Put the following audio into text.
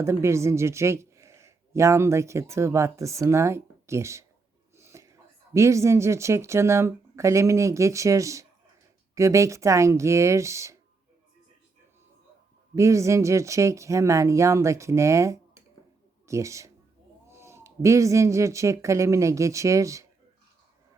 Bir zincir çek, yandaki tığ battısına gir. Bir zincir çek canım, kalemini geçir, göbekten gir. Bir zincir çek, hemen yandakine gir. Bir zincir çek, kalemine geçir.